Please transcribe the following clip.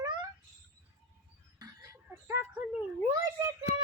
তখনই ওই যে।